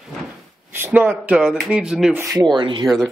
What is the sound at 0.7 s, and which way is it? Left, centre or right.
Speech, right.